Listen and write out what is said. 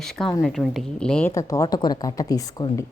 ఫ్రెష్గా ఉన్నటువంటి లేత తోటకూర కట్ట తీసుకోండి.